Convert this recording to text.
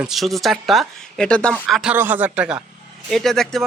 শুধু চারটা, এটার দাম 18,000 টাকা। এটা দেখতে।